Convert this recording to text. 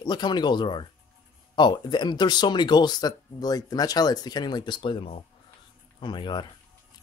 Look how many goals there are. Oh, there's so many goals that, like, the match highlights, they can't even, like, display them all. Oh my god.